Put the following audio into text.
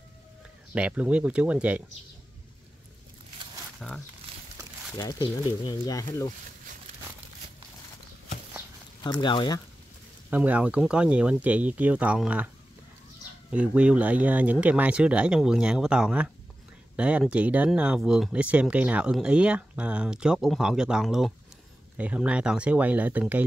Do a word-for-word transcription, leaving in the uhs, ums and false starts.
Đẹp luôn quý cô chú anh chị. Đó. Rễ thì nó đều ngang vai hết luôn. Hôm rồi á, hôm rồi cũng có nhiều anh chị kêu Toàn à, review lại những cây mai sửa rễ trong vườn nhà của Toàn á, để anh chị đến vườn để xem cây nào ưng ý á, mà chốt ủng hộ cho Toàn luôn. Thì hôm nay Toàn sẽ quay lại từng cây.